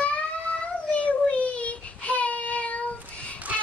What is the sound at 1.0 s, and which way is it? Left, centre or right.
Child singing, left.